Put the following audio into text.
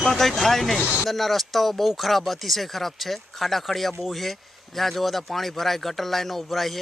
પણ કંઈ થાય નહીં. અંદરના રસ્તાઓ બહુ ખરાબ, અતિશય ખરાબ છે. ખાડા ખડિયા બહુ છે, જ્યાં જોવા ત્યાં પાણી ભરાય, ગટર લાઈનો ઉભરાય છે.